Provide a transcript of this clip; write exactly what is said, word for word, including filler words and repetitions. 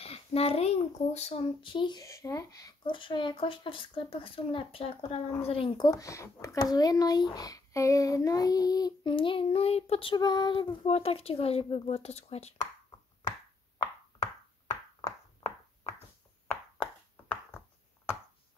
Na rynku są cichsze, gorsza jakość, a w sklepach są lepsze. Akurat mam z rynku, pokazuję, no i no i nie, no i potrzeba, żeby było tak cicho, żeby było to słuchać.